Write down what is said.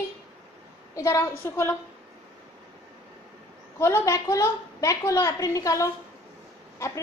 इधर आओ, इसे खोलो, खोलो, बैग खोलो, बैग खोलो, एप्रन निकालो, एप्रन।